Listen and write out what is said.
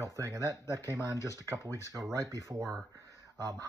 thing. And that came on just a couple weeks ago, right before